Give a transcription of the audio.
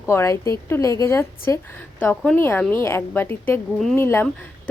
কড়াইতে একটু লেগে যাচ্ছে, তখনই আমি এক বাটিতে গুড় নিলাম।